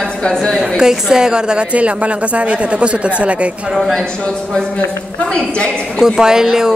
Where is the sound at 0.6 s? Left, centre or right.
Centre; by 3.4 s right.